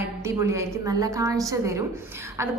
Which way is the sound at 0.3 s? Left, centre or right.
Centre.